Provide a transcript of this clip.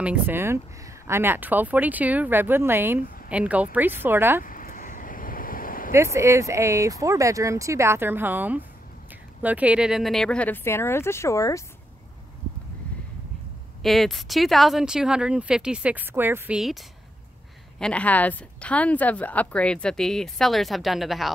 Coming soon. I'm at 1242 Redwood Lane in Gulfbreeze, Florida. This is a 4-bedroom, 2-bathroom home located in the neighborhood of Santa Rosa Shores. It's 2,256 square feet and it has tons of upgrades that the sellers have done to the house.